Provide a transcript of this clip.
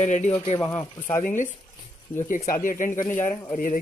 Ready होके वहाँ प्रसाद English, जो कि एक शादी अटेंड करने जा रहे हैं। और ये देखिए।